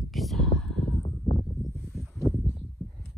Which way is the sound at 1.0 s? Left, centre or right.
Left.